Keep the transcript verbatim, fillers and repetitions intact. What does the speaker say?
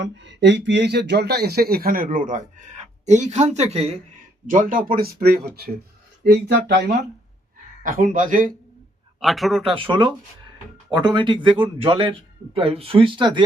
এই পিএইচের জলটা এসে এখানে লোড হয়, এইখান থেকে জলটা উপরে স্প্রে হচ্ছে। এই তার টাইমার, এখন বাজে আঠেরোটা ষোলো। অটোমেটিক দেখুন জলের সুইচটা দেওয়া।